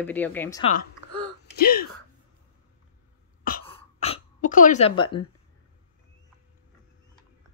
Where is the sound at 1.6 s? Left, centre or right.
Left.